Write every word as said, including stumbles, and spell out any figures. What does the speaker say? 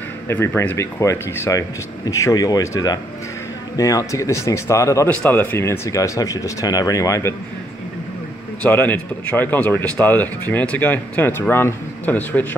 Every brand's a bit quirky, so just ensure you always do that. Now, to get this thing started, I just started a few minutes ago, so hopefully just turn over anyway, but so I don't need to put the choke on, I already just started a few minutes ago. Turn it to run, turn the switch